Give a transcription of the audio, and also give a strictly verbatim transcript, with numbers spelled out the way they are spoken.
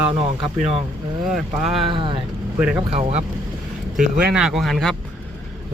าวน้องครับพี่น้อง เออไป เพื่อได้กับเขาครับ ถือแว่หน้าของหันครับ